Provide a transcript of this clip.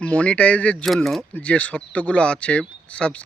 মনিটাইজের জন্য যে শর্তগুলো আছে।